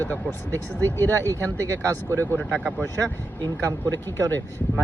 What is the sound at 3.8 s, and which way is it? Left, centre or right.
Speech, left.